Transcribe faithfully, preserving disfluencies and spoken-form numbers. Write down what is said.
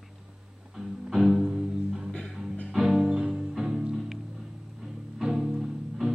(no speech)